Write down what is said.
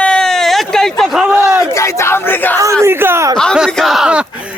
একটাই তো খবর। আমেরিকা। আমেরিকা। America.